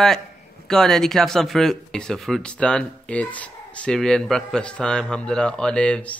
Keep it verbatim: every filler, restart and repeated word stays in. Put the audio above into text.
Alright, go on then, you can have some fruit. Okay, so fruit's done. It's Syrian breakfast time. Alhamdulillah, olives.